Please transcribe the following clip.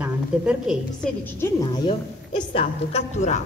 Perché il 16 gennaio è stato catturato.